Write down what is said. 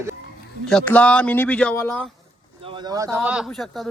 घेतला मिनी बी जेवाला. आता बघू शकता.